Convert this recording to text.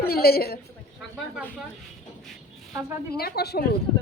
মিললে। বিনা কষ হলুদ।